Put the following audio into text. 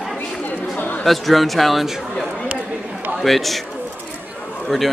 That's drone challenge, which we're doing.